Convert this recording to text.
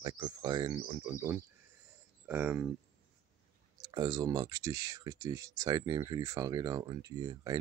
Dreck befreien und, und, und. Also mal richtig, richtig Zeit nehmen für die Fahrräder und die rein.